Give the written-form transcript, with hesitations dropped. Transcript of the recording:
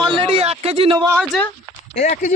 Already 1 KG নেওয়া হয়েছে। এই 1 কেজি।